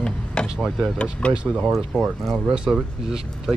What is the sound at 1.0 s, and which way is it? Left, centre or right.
Speech, left.